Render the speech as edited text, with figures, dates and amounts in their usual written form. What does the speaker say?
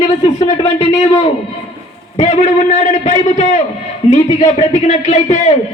నివసిస్తున్నటువంటి నీవు దేవుడు ఉన్నాడని భయముతో నీతిగా బ్రతికినట్లయితే.